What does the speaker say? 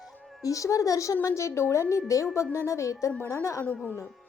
ईश्वर दर्शन म्हणजे डोळ्यांनी देव बघणं नव्हे, तर मनानं अनुभवणं.